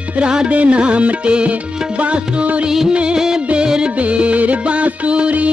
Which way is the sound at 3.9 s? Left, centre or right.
Right.